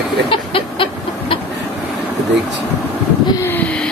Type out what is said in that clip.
দেখছি।